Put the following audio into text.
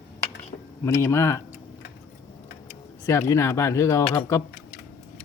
มื้อนี้มา แซ่บอยู่หน้าบ้านคือเก่าครับกับ